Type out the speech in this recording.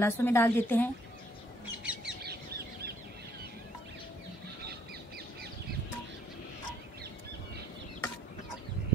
गिलासों में डाल देते हैं।